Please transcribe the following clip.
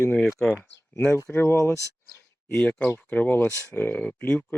Яка не вкривалась і яка вкривалась плівкою.